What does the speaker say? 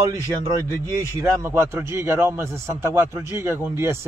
Pollici, Android 10, RAM 4 GB, ROM 64 GB con DS.